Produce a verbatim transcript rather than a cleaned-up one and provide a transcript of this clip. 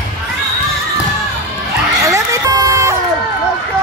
A little bit.